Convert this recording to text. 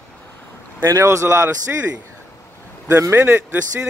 And there was a lot of seating. The minute the seating